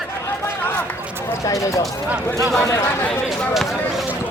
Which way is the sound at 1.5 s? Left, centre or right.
Left.